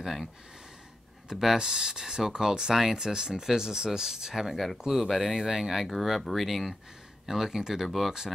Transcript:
The best so-called scientists and physicists haven't got a clue about anything. I grew up reading and looking through their books, and